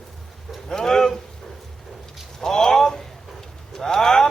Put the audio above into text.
หนึ่ง สอง สาม